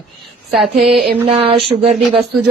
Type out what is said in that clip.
સાથે એમના શુગરની વસ્તુ જો.